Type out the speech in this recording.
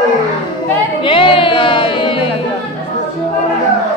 Yay!